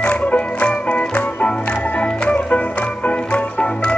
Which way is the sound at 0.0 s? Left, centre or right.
Left.